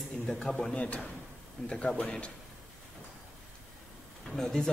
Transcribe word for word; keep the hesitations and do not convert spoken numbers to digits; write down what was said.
In the carbonator. In the carbonator. Now these